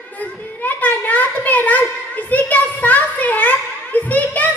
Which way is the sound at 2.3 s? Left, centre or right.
Left.